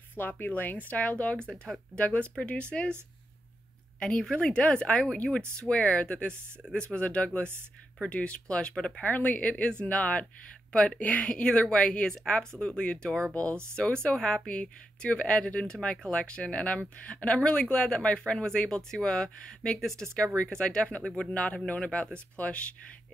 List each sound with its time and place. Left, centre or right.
0.1 s a woman's voice: left
4.0 s a woman's voice: centre
9.0 s a woman's voice: left
11.2 s a woman's voice: left
13.3 s a woman's voice: left